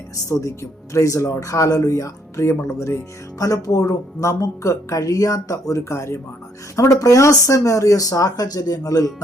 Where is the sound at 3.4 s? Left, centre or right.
Left.